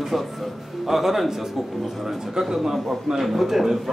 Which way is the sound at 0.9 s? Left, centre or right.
Centre.